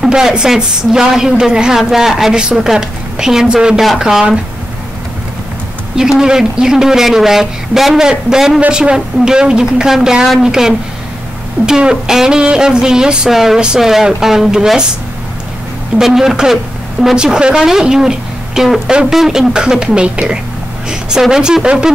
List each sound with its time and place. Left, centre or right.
0.0 s speech: centre
5.9 s speech: centre
13.3 s speech: centre
16.0 s speech: centre